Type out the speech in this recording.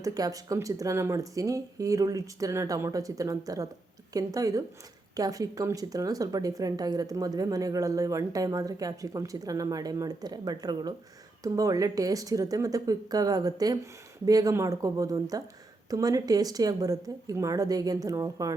ಮತ್ತು ಕ್ಯಾಪ್ಸಿಕಮ್ ಚಿತ್ರಾನ್ನ ಮಾಡ್ತೀನಿ. ಈರುಳ್ಳಿ ಚಿತ್ರಾನ್ನ, ಟೊಮೊಟೊ ಚಿತ್ರಾನ್ನ ಥರಕ್ಕಿಂತ ಇದು ಕ್ಯಾಪ್ಸಿಕಮ್ ಚಿತ್ರಾನ್ನ ಸ್ವಲ್ಪ ಡಿಫ್ರೆಂಟ್ ಆಗಿರುತ್ತೆ. ಮದುವೆ ಮನೆಗಳಲ್ಲಿ ಒನ್ ಟೈಮ್ ಆದರೆ ಕ್ಯಾಪ್ಸಿಕಮ್ ಚಿತ್ರಾನ್ನ ಮಾಡೇ ಮಾಡ್ತಾರೆ ಭಟ್ರುಗಳು. ತುಂಬ ಒಳ್ಳೆ ಟೇಸ್ಟ್ ಇರುತ್ತೆ ಮತ್ತು ಕ್ವಿಕ್ಕಾಗಿ ಆಗುತ್ತೆ, ಬೇಗ ಮಾಡ್ಕೋಬೋದು ಅಂತ ತುಂಬಾ ಟೇಸ್ಟಿಯಾಗಿ ಬರುತ್ತೆ. ಈಗ ಮಾಡೋದು ಹೇಗೆ ಅಂತ ನೋಡ್ಕೊಳ್ಳೋಣ.